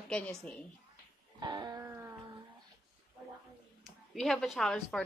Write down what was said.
Can you say? We have a challenge for